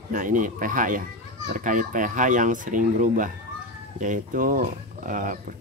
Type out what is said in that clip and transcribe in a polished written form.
Nah, ini pH ya, terkait pH yang sering berubah, yaitu.